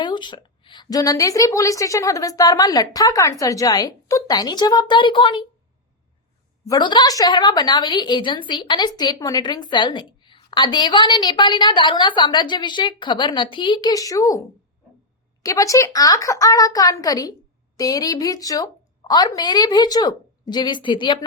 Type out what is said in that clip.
રહ્યું છે. જો નંદેસરી પોલીસ સ્ટેશન હદ વિસ્તારમાં લઠ્ઠાકાંડ સર્જાય તો તેની જવાબદારી કોની? વડોદરા શહેરમાં બનાવેલી એજન્સી અને સ્ટેટ મોનિટરિંગ સેલને આ દેવા અને નેપાલીના દારૂના સામ્રાજ્ય વિશે ખબર નથી કે શું? કે પછી આંખ આડા કાન કરી "તેરી ભી ચૂપ ઓર મેરી ભી ચૂપ" જેવી સ્થિતિ અપનાવી?